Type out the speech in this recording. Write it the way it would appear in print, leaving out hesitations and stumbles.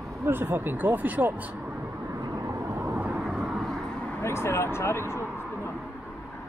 Where's the fucking coffee shops? Next to that charity shop that's been there.